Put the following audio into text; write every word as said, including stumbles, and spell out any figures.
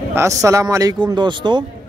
अस्सलाम वालेकुम दोस्तों।